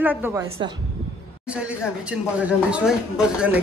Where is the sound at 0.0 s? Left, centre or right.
Centre.